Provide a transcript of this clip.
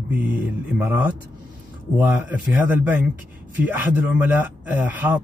بالإمارات، وفي هذا البنك في أحد العملاء حاط.